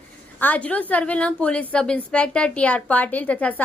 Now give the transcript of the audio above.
આજરોજ surveillance police sub inspector TR Patil તથા